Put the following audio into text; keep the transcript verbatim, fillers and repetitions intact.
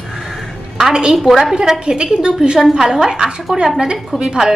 আর এই পোড়া পিঠাটা খেতে কিন্তু ভীষণ ভালো হয়, আশা করি আপনাদের খুবই ভালো।